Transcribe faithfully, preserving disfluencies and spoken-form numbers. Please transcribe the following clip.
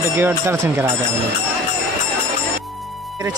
के और दर्शन करा दें आप लोग।